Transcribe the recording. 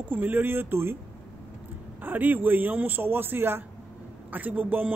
Kù mí lérí ètò yìí. A rí ìwé ìyẹn mú sọwọ́ sí a àti gbogbo ọmọ.